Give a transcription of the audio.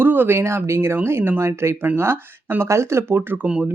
உருவ வேணாம் அப்படிங்கிறவங்க இந்த மாதிரி ட்ரை பண்ணலாம். நம்ம கழுத்தில் போட்டிருக்கும் போது.